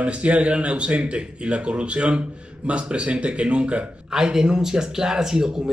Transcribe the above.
Honestidad el gran ausente y la corrupción más presente que nunca. Hay denuncias claras y documentadas.